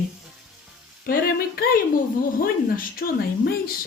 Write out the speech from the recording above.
Перемикаємо вогонь на щонайменше.